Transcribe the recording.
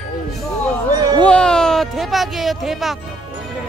우와, 대박이에요, 대박.